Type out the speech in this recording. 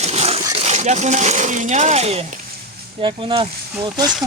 Як вона рівняє, як вона молоточком.